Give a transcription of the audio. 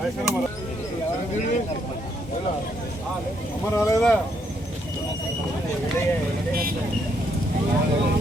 చిరంజీవి అమ్మ రాలేదా?